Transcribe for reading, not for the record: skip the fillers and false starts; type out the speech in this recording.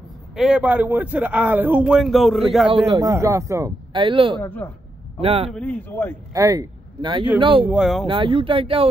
Everybody went to the island. Who wouldn't go to the goddamn island? You drop something. Hey, look. What I drop? I'm giving these away. Hey, now you know. Now you think that was.